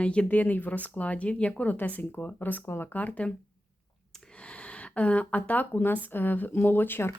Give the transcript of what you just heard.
Єдиний в розкладі. Я коротесенько розклала карти. А так у нас молодший аркан.